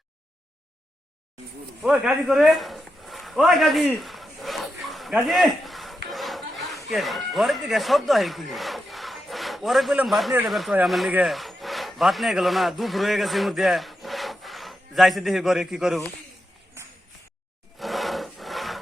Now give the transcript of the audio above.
ওই গাজি করে, ওই গাজি, গাজি, কে রে? ঘরের দিকে শব্দ হয় কি? ওরে কইলাম ভাত নিয়ে যাবে তো আমার লিগে, ভাত নিয়ে গেল না, দুপুর হয়ে গেছে এর মধ্যে। যাইছে দেখি ঘরে কি করব।